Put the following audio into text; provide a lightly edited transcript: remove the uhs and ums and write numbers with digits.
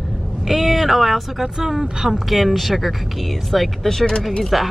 And oh, I also got some pumpkin sugar cookies, like the sugar cookies that